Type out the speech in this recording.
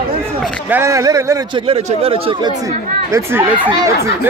No, let her check, let her check, let her check. Let's see. Let's see, let's see, let's see.